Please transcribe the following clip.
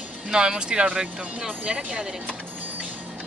No, hemos tirado recto. No, girar aquí a la derecha.